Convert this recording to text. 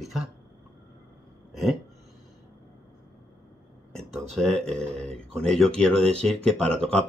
¿Eh? Entonces, con ello quiero decir que para tocar